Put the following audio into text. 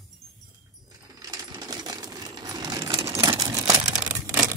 (no speech)